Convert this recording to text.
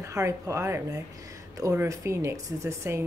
Harry Potter, I don't know, the Order of Phoenix is the same.